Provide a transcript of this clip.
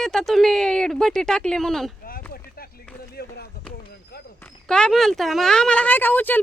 तर तुम्ही भट्टी टाकली म्हणून काय म्हणता मग? आम्हाला आहे का उचल?